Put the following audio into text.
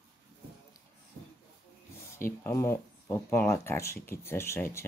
Sipamo po pola kašikice šećera.